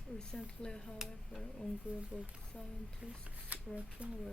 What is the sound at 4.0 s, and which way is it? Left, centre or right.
Speech, right.